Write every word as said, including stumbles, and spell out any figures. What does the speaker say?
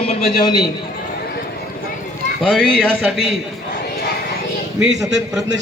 अंमलबजावणी व्हावी यासाठी मी सतत प्रयत्न.